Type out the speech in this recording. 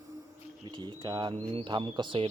วิธีการทำเกษตร